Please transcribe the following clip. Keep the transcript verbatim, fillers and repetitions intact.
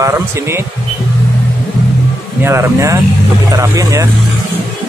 Alarm sini. Ini alarmnya, kita rapin ya.